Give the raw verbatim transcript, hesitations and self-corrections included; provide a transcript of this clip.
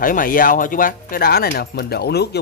Thể mài dao thôi chú bác. Cái đá này nè, mình đổ nước vô.